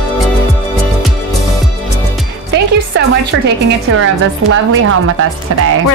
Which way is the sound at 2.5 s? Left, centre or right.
Right.